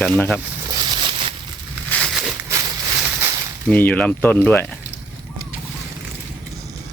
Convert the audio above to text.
กันนะครับ มีอยู่ลำต้นด้วย